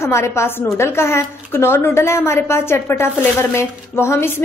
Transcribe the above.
हमारे पास नूडल का है, कनौर नूडल है हमारे पास चटपटा फ्लेवर में, वो हम इसमें।